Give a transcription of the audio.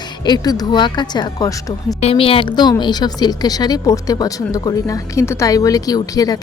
একটু ধোয়া কাচা কষ্ট। আমি একদম এইসব সিল্কের শাড়ি পরতে পছন্দ করি না, কিন্তু তাই বলে কি উঠিয়ে রাখলে।